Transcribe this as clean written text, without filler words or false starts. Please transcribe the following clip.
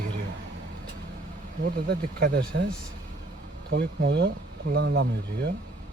Giriyor. Burada da dikkat ederseniz Towing modu kullanılamıyor diyor.